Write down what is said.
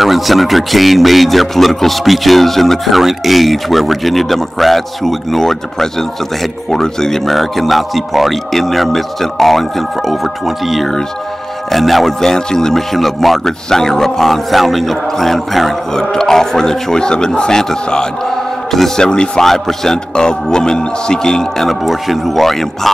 And Senator Kaine made their political speeches in the current age where Virginia Democrats who ignored the presence of the headquarters of the American Nazi Party in their midst in Arlington for over 20 years and now advancing the mission of Margaret Sanger upon founding of Planned Parenthood to offer the choice of infanticide to the 75% of women seeking an abortion who are impoverished.